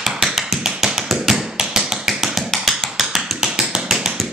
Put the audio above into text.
(no speech)